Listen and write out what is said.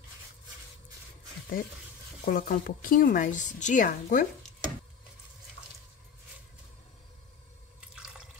Até colocar um pouquinho mais de água.